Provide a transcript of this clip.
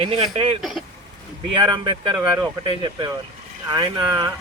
ఎందుకంటే బిఆర్ అంబేద్కర్ గారు ఒకటే చెప్పేవాళ్ళు, ఆయన.